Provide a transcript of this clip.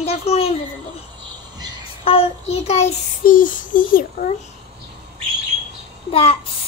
Definitely invisible. So you guys see here that.